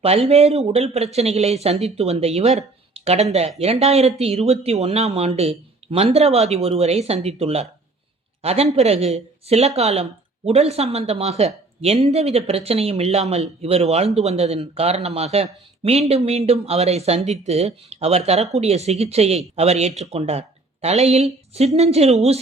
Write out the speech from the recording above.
பல்வேறு உடல் பிரச்சனைகளை சந்தித்து வந்த இவர் கடந்த 2021ஆம் ஆண்டு மந்திரவாதி ஒருவரை சந்தித்துள்ளார். அதன் பிறகு சில காலம் உடல் சம்பந்தமாக எந்தவித பிரச்சனையும் இல்லாமல் இவர் வாழ்ந்து வந்ததன் காரணமாக மீண்டும் மீண்டும் அவரை சந்தித்து அவர் தரக்கூடிய சிகிச்சையை அவர் ஏற்றுக்கொண்டார். தலையில் சின்னஞ்சிறு ஊசி.